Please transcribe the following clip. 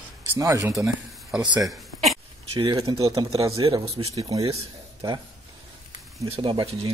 Isso não é uma junta, né? Fala sério. Tirei o retentor da tampa traseira, vou substituir com esse, tá? Deixa eu dar uma batidinha.